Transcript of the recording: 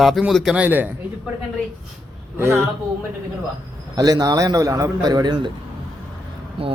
റാഫി മുതുക്കനായില്ലേ? അല്ലേ, നാളെ ഉണ്ടാവില്ല, നാളെ പരിപാടികളുണ്ട്.